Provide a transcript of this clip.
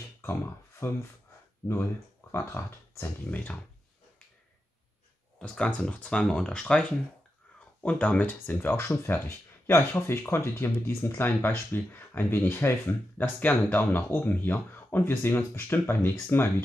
50 Quadratzentimeter. Das Ganze noch zweimal unterstreichen und damit sind wir auch schon fertig. Ja, ich hoffe, ich konnte dir mit diesem kleinen Beispiel ein wenig helfen. Lass gerne einen Daumen nach oben hier und wir sehen uns bestimmt beim nächsten Mal wieder.